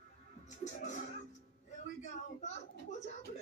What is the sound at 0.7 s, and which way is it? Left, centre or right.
Speech, left.